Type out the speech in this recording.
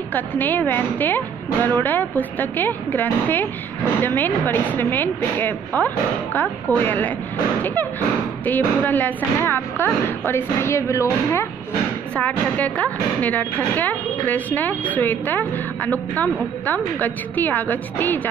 कथने, वैन्ते, गरुड़, पुस्तके, ग्रंथे, उद्यमेन, परिश्रमेन, पिके और का कोयल है। ठीक है, तो ये पूरा लेसन है आपका और इसमें ये विलोम है सार्थक का, निरर्थक है, कृष्ण, श्वेत, अनुक्तम, उक्तम, गच्छति, आगच्छति।